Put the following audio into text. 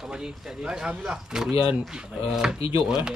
Durian hijau eh.